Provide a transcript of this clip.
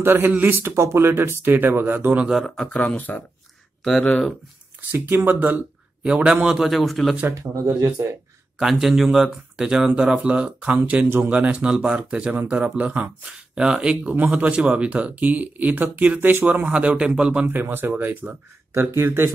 तर हे list populated state आहे बघा 2011 नुसार. तर सिक्कीमबद्दल एवढ्या महत्वाच्या गोष्टी लक्षात ठेवणं गरजेचं आहे. कांचनजुंगा, त्याच्यानंतर आपलं खांगचेन झोंगा नॅशनल पार्क, त्याच्यानंतर आपलं एक महत्वाची बाब इथं की इथं किर्तेश्वर महादेव टेम्पल पण फेमस आहे बघा इथलं. तर किर्तेश्वर.